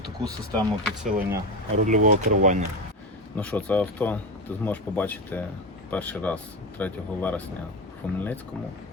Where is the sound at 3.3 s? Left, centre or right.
Centre.